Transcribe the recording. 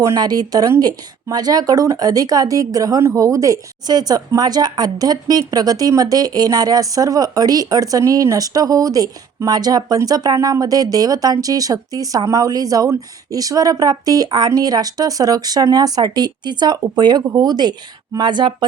होणारी तरंगे माझ्याकडून अधिकाधिक ग्रहण होऊ दे. तसेच माझ्या आध्यात्मिक प्रगतीमध्ये येणाऱ्या सर्व अडीअडचणी नष्ट होऊ दे. माझ्या पंचप्राणामध्ये देवतांची शक्ती सामावली जाऊन ईश्वरप्राप्ती आणि राष्ट्रसंरक्षणासाठी तिचा उपयोग होऊ दे. माझा.